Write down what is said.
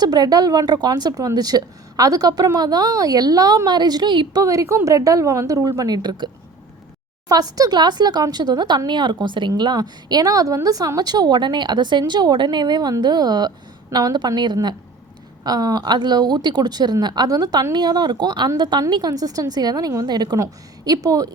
Bread அல்வான்ற concept வந்துச்சு. அதுக்கப்புறமா தான் எல்லா மேரேஜ்லையும் இப்போ வரைக்கும் பிரெட் அல்வா வந்து ரூல் பண்ணிகிட்ருக்கு. ஃபஸ்ட்டு கிளாஸில் காமிச்சது வந்து தண்ணியாக இருக்கும், சரிங்களா? ஏன்னா அது வந்து சமைச்ச உடனே, அதை செஞ்ச உடனேவே வந்து நான் வந்து பண்ணியிருந்தேன். அதில் ஊற்றி குடிச்சிருந்தேன். அது வந்து தண்ணியாக தான் இருக்கும். அந்த தண்ணி கன்சிஸ்டன்சியில் தான் நீங்கள் வந்து எடுக்கணும். இப்போது.